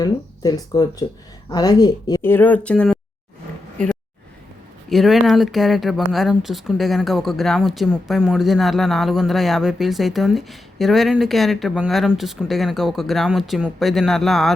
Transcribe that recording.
తెలుసుకోవచ్చు. అలాగే ఈరోజు వచ్చింది 24 క్యారెట్ల బంగారం చూసుకుంటే కనుక ఒక గ్రామ్ వచ్చి 33 దినార్ల 450 పీల్స్ అయితే ఉంది. 22 క్యారెట్ల బంగారం చూసుకుంటే కనుక ఒక గ్రామ్ వచ్చి 30 దినార్ల.